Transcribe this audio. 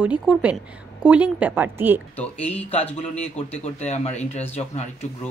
তৈরি করবেন quilling paper দিয়ে। তো এই কাজগুলো নিয়ে করতে করতে আমার ইন্টারেস্ট যখন আরেকটু গ্রো